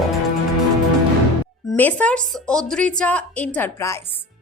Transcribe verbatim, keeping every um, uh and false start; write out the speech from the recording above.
Messrs Adrija enterprise.